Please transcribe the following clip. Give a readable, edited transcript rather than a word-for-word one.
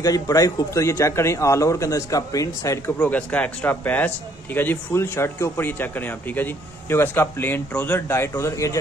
ठीक है जी, बड़ा ही खूबसूरत, ये चेक करें ऑल ओवर के अंदर इसका प्रिंट, साइड के ऊपर होगा इसका एक्स्ट्रा पैच, ठीक है जी। फुल शर्ट के ऊपर ये चेक करें आप, ठीक है जी। ये होगा इसका plain trouser, die trouser, air.